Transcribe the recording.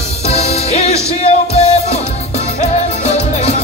E se eu bebo, é problema.